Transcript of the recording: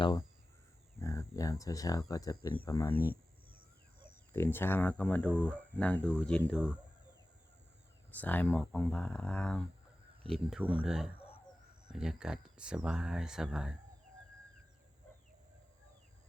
เรา นะครับยามเช้าๆก็จะเป็นประมาณนี้ ตื่นเช้ามาก็มาดูนั่งดูยืนดู สายหมอกบางๆ ริมทุ่งด้วย บรรยากาศสบายสบาย